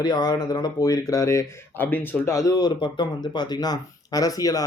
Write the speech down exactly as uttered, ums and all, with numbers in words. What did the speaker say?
ஆனதுனால போயிருக்கிறாரு அப்படின்னு சொல்லிட்டு அது ஒரு பக்கம் வந்து பார்த்திங்கன்னா அரசியலாக.